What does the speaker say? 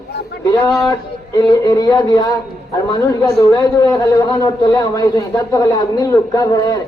বিরাট area দিয়া, আর মানুষ গিয়া দৌড়াই দৌড়াই খালি অখানর তলে হামাইছইন, ইতার তো খালি আগুনের লুক্কা পড়ের।